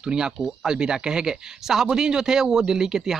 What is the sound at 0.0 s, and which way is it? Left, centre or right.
Speech, centre.